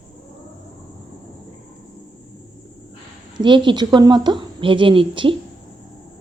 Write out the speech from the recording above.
দিয়ে কিছুক্ষণ মতো ভেজে নিচ্ছি।